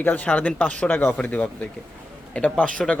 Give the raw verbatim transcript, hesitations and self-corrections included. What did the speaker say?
বিকাল সারাদিন পাঁচশো টাকা অফার দেবো আপনাদেরকে। এটা পাঁচশো টাকা।